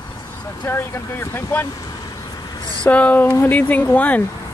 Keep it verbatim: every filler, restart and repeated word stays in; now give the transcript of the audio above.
So Terry, you gonna do your pink one? So, who do you think won?